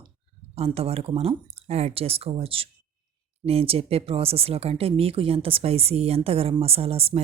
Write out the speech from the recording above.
అంతవరకు మనం యాడ్ చేసుకోవచ్చు. నేను చెప్పే ప్రాసెస్లో కంటే మీకు ఎంత స్పైసీ, ఎంత గరం మసాలా స్మెల్.